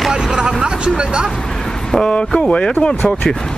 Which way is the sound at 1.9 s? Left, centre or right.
Centre.